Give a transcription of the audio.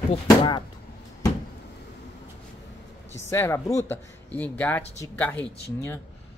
Por 4. De serra bruta e engate de carretinha.